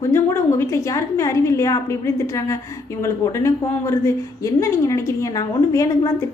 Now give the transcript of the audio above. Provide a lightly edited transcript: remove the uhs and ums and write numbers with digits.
கொஞ்சம் கூட உங்கள் வீட்டில் யாருக்குமே அறிவு இல்லையா அப்படி இப்படின்னு திட்டுறாங்க. இவங்களுக்கு உடனே கோவம் வருது. என்ன நீங்கள் நினைக்கிறீங்க, நாங்கள் ஒன்றும் வேணுங்களாம்.